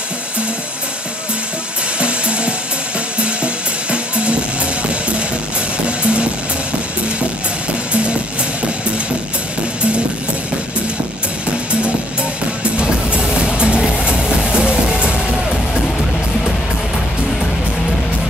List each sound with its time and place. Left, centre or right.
2.0 s music: right
5.9 s music: right
7.9 s music: right
12.7 s music: right